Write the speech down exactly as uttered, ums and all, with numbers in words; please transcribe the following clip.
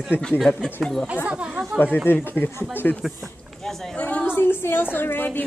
Positive kay attitude ba? Positive kay attitude. We're losing sales already.